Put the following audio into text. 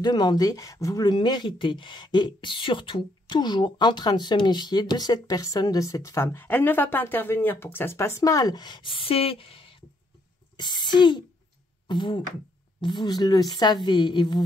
Demandez, vous le méritez. Et surtout, toujours en train de se méfier de cette personne, de cette femme. Elle ne va pas intervenir pour que ça se passe mal. C'est si vous le savez et vous